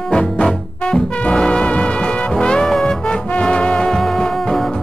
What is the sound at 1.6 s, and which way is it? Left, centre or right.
Music, left.